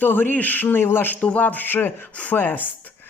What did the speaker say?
То грішний влаштувавши фест.